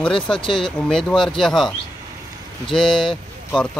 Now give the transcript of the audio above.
काँग्रेसाचे उमेदवार जे आहा, जे.